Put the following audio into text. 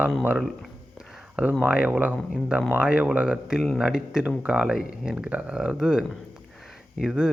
மருள், அதாவது மாய உலகம். இந்த மாய உலகத்தில் நடித்திடும் காலை என்கிறார். அதாவது இது.